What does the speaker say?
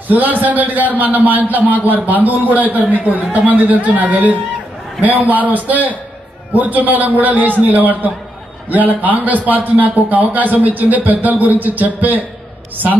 సుదర్శన్ రెడ్డి గారు మొన్న మా ఇంట్లో మాకు వారి బంధువులు కూడా అవుతారు, మీకు ఎంతమంది తెలుసు నాకు తెలియదు. మేము వారు వస్తే కూర్చున్న వాళ్ళం కూడా లేచి నిలబడతాం. ఇవాళ కాంగ్రెస్ పార్టీ నాకు ఒక అవకాశం ఇచ్చింది పెద్దల గురించి చెప్పే.